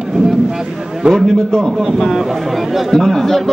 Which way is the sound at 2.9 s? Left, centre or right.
Centre.